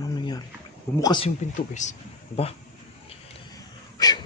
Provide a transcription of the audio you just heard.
Anong nangyari? Bumukas yung pinto, guys. Diba?